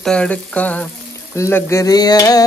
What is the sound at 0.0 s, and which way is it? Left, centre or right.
Frying, centre.